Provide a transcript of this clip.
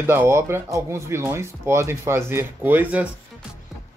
Da obra, alguns vilões podem fazer coisas.